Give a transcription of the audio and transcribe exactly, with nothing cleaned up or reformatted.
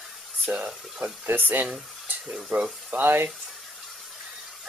So we plug this in to row five.